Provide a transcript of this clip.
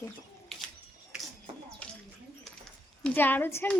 જાડું છે ને.